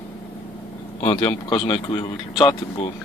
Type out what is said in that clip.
От я вам покажу навіть, коли його виключати, бо.